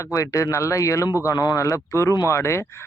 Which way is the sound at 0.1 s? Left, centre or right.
Left.